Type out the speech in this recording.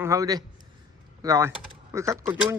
Hư đi. Rồi quý khách cô chú anh.